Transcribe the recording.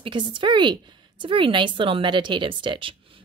Because it's a very nice little meditative stitch.